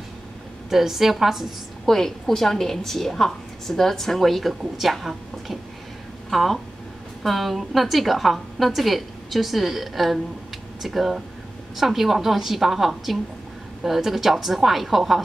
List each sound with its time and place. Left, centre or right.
0.7 s a woman's voice: centre
1.9 s a woman's voice: centre